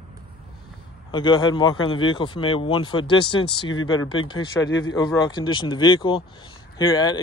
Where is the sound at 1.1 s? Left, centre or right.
Centre.